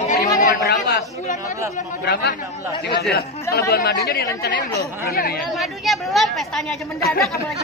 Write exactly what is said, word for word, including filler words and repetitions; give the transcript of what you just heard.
Lima berapa? Berapa? lima belas. Kalau bulan madunya direncanain belum? Bulan madunya? Bulan madunya belum, pestanya aja mendadak apalagi.